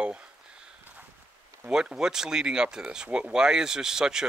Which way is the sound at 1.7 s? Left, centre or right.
Centre.